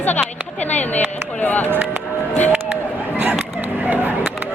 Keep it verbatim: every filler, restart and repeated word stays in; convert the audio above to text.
さが勝てないよね、これは。